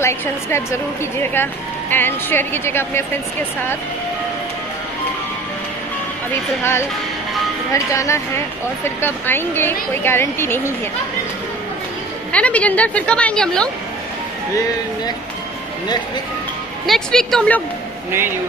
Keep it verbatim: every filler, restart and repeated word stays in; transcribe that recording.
Like subscribe ज़रूर कीजिएगा and share कीजिएगा अपने फ्रेंड्स के साथ। अभी फ़िलहाल घर जाना है और फिर कब आएंगे कोई गारंटी नहीं है, है ना विजेंद्र? फिर कब आएंगे हम लोग? फिर next next week. Next week तो हम लोग नहीं नहीं।